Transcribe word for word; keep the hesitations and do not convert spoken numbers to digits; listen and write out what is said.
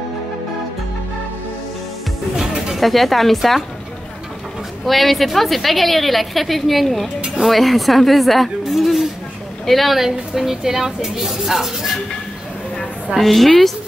Safia, t'as remis ça? Ouais, mais cette fois, on s'est pas galéré, la crêpe est venue à nous. Hein. Ouais, c'est un peu ça. Et là, on a vu le pot Nutella, on s'est dit, ah. Ça. Juste.